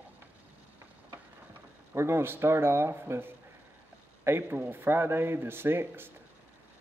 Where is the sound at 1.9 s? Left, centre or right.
Right.